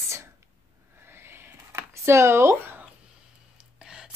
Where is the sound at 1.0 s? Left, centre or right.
Right.